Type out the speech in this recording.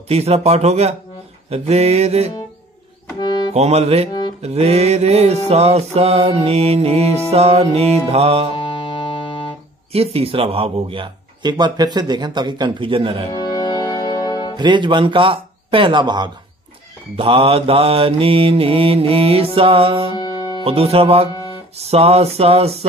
तीसरा पार्ट हो गया रे रे कोमल रे रे रे सा सा नी नी सा नी धा। ये तीसरा भाग हो गया। एक बार फिर से देखें ताकि कंफ्यूजन न रहे। फ्रेज 1 का पहला भाग धा धा नी नी नी सा, और दूसरा भाग सा सा सा।